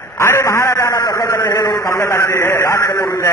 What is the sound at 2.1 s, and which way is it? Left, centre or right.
Speech, left.